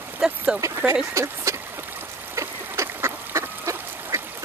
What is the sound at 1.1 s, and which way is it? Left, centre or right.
Speech, right.